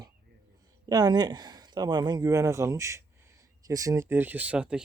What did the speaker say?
Yani tamamen güvene kalmış. Kesinlikle herkes sahte.